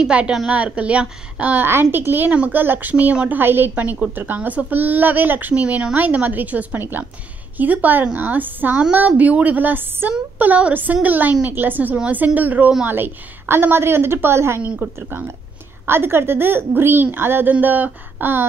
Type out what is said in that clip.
பேட்டர்ன்லாம் இருக்கு இல்லையா, ஆன்டிக்லேயே நமக்கு லக்ஷ்மியை மட்டும் ஹைலைட் பண்ணி கொடுத்துருக்காங்க. ஸோ ஃபுல்லாகவே லக்ஷ்மி வேணும்னா இந்த மாதிரி சூஸ் பண்ணிக்கலாம். இது பாருங்க, செம பியூட்டிஃபுல்லாக சிம்பிளாக ஒரு சிங்கிள் லைன் நெக்லஸ்னு சொல்லுவோம், சிங்கிள் ரோ மாலை, அந்த மாதிரி வந்துட்டு பேர்ல் ஹேங்கிங் கொடுத்துருக்காங்க. அதுக்கு அடுத்தது க்ரீன், அதாவது இந்த